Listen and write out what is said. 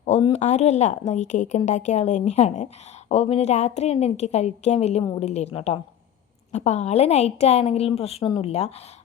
ആരുമല്ല, ഈ കേക്ക് ഉണ്ടാക്കിയ ആൾ തന്നെയാണ്. അപ്പോൾ പിന്നെ രാത്രിയുണ്ട് എനിക്ക് കഴിക്കാൻ വലിയ മൂഡില്ലായിരുന്നു കേട്ടോ. അപ്പോൾ ആൾ നൈറ്റ് ആണെങ്കിലും പ്രശ്നമൊന്നുമില്ല.